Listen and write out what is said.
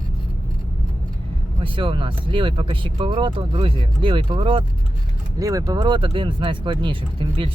Ось у нас лівий показчик повороту, друзі, лівий поворот. Лівий поворот один з найскладніших, тим більше.